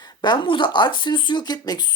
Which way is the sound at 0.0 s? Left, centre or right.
Left.